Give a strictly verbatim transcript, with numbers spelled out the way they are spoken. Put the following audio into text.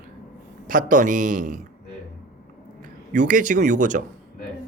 봤더니 네. 요게 지금 요거죠. 네.